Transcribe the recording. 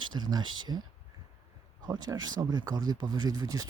14, chociaż są rekordy powyżej 20.